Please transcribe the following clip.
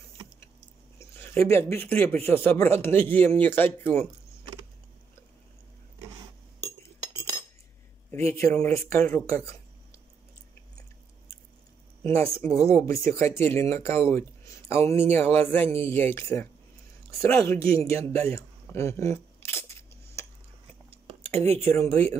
Ребят, без хлеба сейчас обратно ем не хочу. Вечером расскажу, как нас в глобусе хотели наколоть. А у меня глаза не яйца. Сразу деньги отдали. Угу. Вечером.